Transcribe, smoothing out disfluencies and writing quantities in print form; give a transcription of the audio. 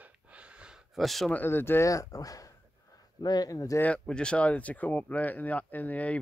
First summit of the day. Late in the day, we decided to come up late in the evening.